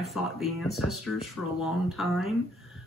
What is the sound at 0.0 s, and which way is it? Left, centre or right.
Speech, centre.